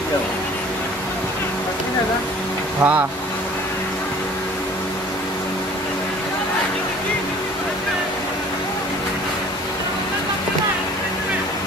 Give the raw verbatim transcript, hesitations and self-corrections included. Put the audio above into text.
हाँ।